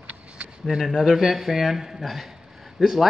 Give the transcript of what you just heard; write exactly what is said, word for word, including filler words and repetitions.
Then another vent fan. Now, this light.